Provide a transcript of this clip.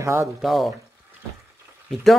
Errado, tá, ó. Então,